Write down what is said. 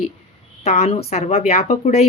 తాను సర్వవ్యాపకుడై.